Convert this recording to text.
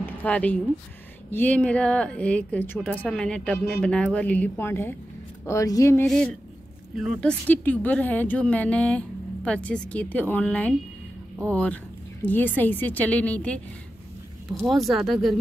दिखा रही हूँ। ये मेरा एक छोटा सा मैंने टब में बनाया हुआ लिली पॉन्ड है और ये मेरे लोटस की ट्यूबर है जो मैंने परचेज़ किए थे ऑनलाइन और ये सही से चले नहीं थे। बहुत ज़्यादा गर्मी।